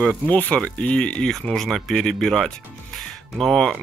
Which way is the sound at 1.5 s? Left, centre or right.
Centre.